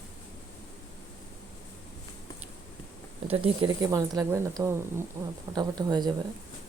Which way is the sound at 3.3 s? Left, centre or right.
Right.